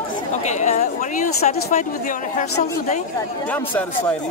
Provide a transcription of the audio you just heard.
Okay, were you satisfied with your rehearsal today? Yeah, I'm satisfied.